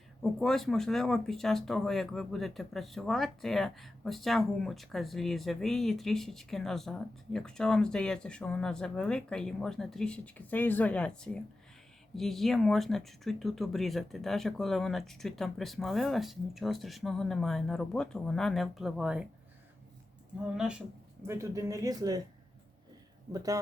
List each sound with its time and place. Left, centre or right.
0.2 s speech: centre
21.2 s speech: centre
23.3 s speech: centre